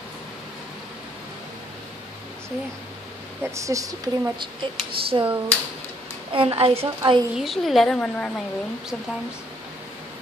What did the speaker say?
So yeah, that's just pretty much it. So, and I usually let him run around my room sometimes.